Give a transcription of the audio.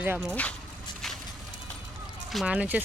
మా నుంచి.